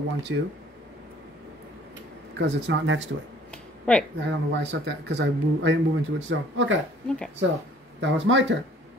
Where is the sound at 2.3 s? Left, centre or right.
Right.